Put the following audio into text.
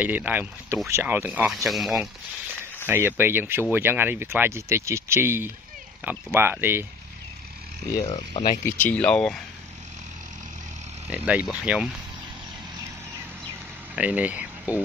ទេដើមត្រួសចោលទាំងអស់អញ្ចឹងហ្មងហើយពេលយើងព្យួរអញ្ចឹងអានេះវាខ្លាចទៅជាជីអត់ពិបាកទេវាប៉ុណ្ណេះគឺជីល្អនេះដីរបស់ខ្ញុំហើយនេះពូ។